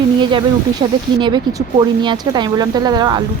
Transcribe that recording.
নিয়ে যাবে, রুটির সাথে কী নেবে কিছু করিনি আজকে, তাই আমি বললাম তাহলে দাঁড়াও আলু।